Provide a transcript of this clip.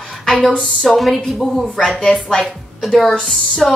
I know so many people who've read this. Like, there are so